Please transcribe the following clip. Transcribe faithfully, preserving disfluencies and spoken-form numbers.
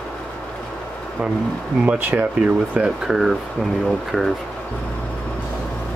I'm much happier with that curve than the old curve.